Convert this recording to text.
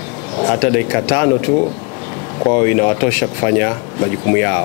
Hata dakika 5 tu kwao inawatosha kufanya majukumu yao.